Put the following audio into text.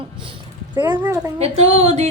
Sige nga, patay mo. Ito, dito.